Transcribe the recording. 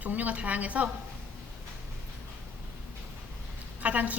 종류가 다양해서 가장